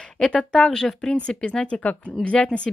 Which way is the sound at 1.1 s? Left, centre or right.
Left.